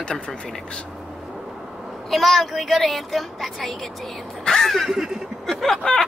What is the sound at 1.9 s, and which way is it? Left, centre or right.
Speech, centre.